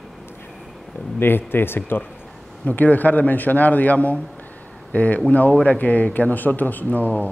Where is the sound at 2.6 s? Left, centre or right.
Left.